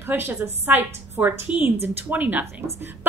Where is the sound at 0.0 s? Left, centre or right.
Right.